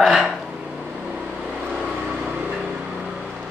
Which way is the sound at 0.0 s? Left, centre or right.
Centre.